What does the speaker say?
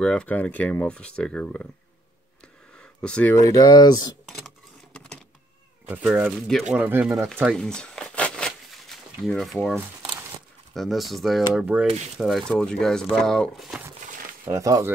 Graph kind of came off a sticker, but we'll see what he does. I figured I'd get one of him in a Titans uniform. Then this is the other break that I told you guys about that I thought was